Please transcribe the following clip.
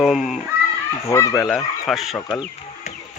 ভোরবেলা, ফার্স্ট সকাল।